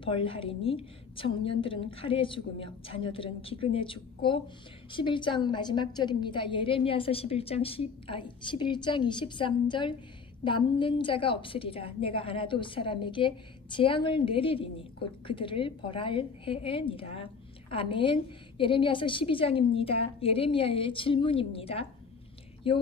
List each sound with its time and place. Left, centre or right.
0.0 s a woman's voice: left